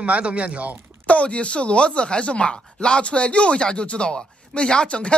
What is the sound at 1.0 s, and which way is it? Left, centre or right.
Speech, left.